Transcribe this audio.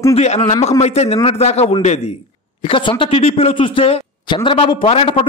అన్న నమ్మకం అయితే నిన్నటిదాకా ఉండేది. ఇక సొంత టీడీపీలో చూస్తే చంద్రబాబు పోరాట పట్టు.